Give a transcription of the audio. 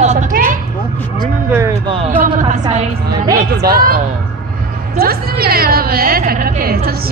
어떻게? 혹시 보이는 데가 이거 한번 다시 가겠습니다. 좀 나. 좋습니다, 여러분. 자, 그렇게 외쳐주시면.